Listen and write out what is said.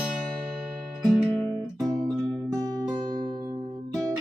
(no speech)